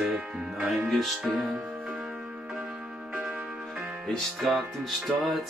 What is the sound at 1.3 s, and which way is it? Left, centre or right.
Music, centre.